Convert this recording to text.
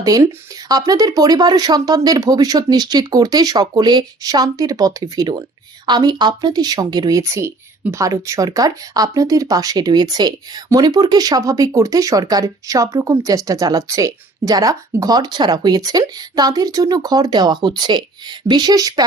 দিন। আপনাদের পরিবার ও সন্তানদের ভবিষ্যৎ নিশ্চিত করতে সকলে শান্তির পথে ফিরুন। আমি আপনাদের সঙ্গে রয়েছি। ভারত সরকার আপনাদের পাশে রয়েছে। মণিপুরকে স্বাভাবিক করতে সরকার সব রকম চেষ্টা চালাচ্ছে। যারা ঘর ছাড়া হয়েছেন, তাদের জন্য ঘর দেওয়া হচ্ছে। বিশেষ।